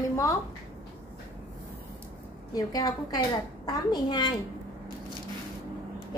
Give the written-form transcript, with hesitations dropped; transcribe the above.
21. Chiều cao của cây là 82.